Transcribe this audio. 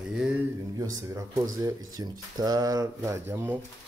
Ibintu byose birakoze, ikintu kitarajyamo.